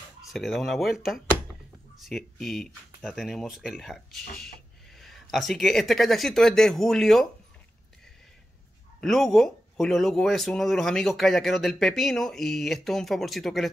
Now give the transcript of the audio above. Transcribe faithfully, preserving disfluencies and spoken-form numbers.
Se le da una vuelta, ¿sí? Y ya tenemos el hatch. Así que este kayakcito es de Julio Lugo. Julio Lugo es uno de los amigos kayakeros del Pepino y esto es un favorcito que le